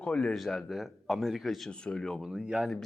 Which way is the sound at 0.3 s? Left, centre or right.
Centre.